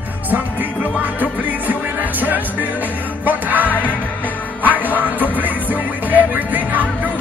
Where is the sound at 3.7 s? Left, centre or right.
Left.